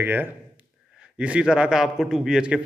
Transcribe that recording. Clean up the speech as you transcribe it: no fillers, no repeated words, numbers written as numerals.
गया है। इसी तरह का आपको 2 BHK।